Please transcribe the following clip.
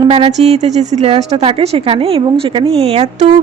ব্যানার্জিতে যে শ্রীলেদার্সটা থাকে সেখানে, এবং সেখানে এত